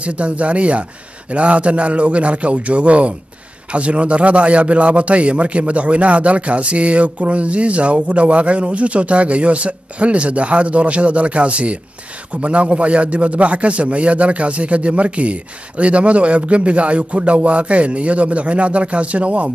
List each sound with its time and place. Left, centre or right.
0.0 s a man's voice: right